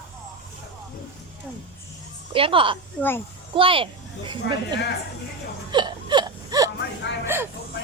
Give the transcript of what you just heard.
ยังก่อน กล้วย กล้วย